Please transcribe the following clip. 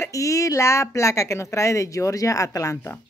Y la placa que nos trae de Georgia, Atlanta.